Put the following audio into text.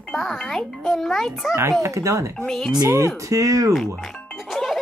Mine in my tummy. I Tekkadon. Me too. Me too.